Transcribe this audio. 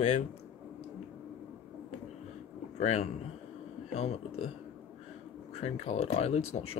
We have brown helmet with the cream coloured eyelids. Not sure.